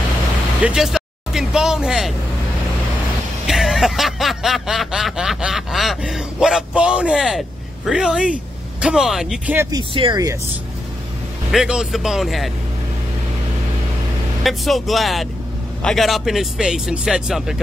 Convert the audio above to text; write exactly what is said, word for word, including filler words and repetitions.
You're just a fucking bonehead. What a bonehead. Really? Come on, you can't be serious. There goes the bonehead. I'm so glad I got up in his face and said something.